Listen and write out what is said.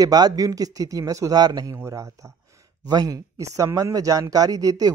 के बाद भी उनकी स्थिति में सुधार नहीं हो रहा था। वहीं इस संबंध में जानकारी देते।